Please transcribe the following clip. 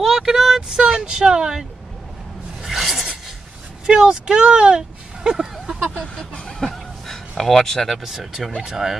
Walking on sunshine. Feels good. I've watched that episode too many times.